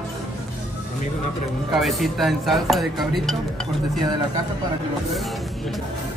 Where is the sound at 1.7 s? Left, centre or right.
Centre.